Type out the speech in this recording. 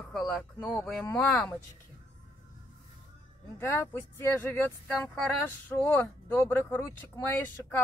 К новой мамочке. Да, пусть тебе живется там хорошо. Добрых ручек моей шоколадки.